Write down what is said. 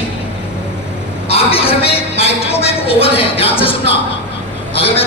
आपके घर में माइक्रोवेव ओवन है, ध्यान से सुनना, अगर मैं